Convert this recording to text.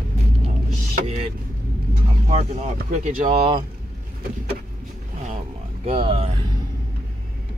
Oh shit. I'm parking all crooked, y'all. Oh my god.